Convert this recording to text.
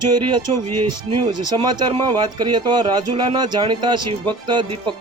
જોઈ રહ્યા છો વીએસ ન્યૂઝ. સમાચારમાં વાત કરીએ તો રાજુલાના જાણીતા શિવભક્ત દીપક.